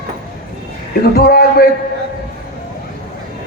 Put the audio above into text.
ಇದು ದೂರ ಆಗಬೇಕು.